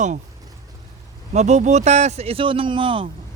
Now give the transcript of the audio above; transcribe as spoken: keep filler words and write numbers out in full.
Mabubutas, isunong mo.